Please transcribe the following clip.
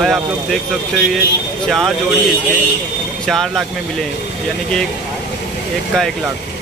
भाई आप लोग देख सकते हो ये 4 जोड़ी इसके 4 लाख में मिले हैं, यानी कि एक का 1 लाख।